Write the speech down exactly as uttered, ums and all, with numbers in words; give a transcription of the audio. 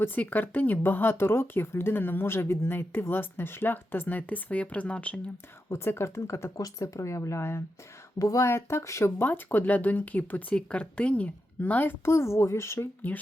По цій картині багато років людина не може віднайти власний шлях та знайти своє призначення. Оця картинка також це проявляє. Буває так, що батько для доньки по цій картині найвпливовіший, ніж